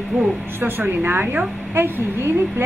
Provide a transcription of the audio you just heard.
Στο σωληνάριο έχει γίνει.